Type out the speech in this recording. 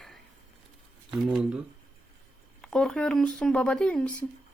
Ne mi oldu? Korkuyor musun baba, değil misin?